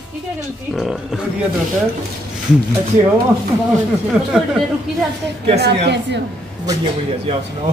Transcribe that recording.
ये क्या गलती? डियर डॉटर, अच्छे हो? बहुत अच्छे। तो थोड़ी देर रुक ही जाते। कैसी हैं आप? कैसे हो? बढ़िया बढ़िया जी, आप सुनाओ।